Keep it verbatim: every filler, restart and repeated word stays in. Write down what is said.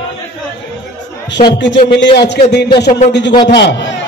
সবকিছু মিলিয়ে আজকে দিনটা সম্পর্কে কিছু কথা।